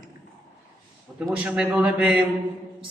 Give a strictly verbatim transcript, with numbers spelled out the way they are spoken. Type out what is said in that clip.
Тому що ми були би.